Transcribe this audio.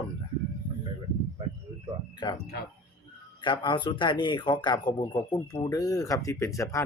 มันไปผือตัว ครับ ครับ ครับเอาสุดท้ายนี้ขอกราบขอบคุณขอบคุณปูเด้อครับที่เป็นสะพาน